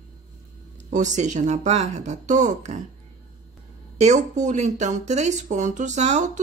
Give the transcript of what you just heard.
Ou seja, na barra da touca, eu pulo, então, 3 pontos altos.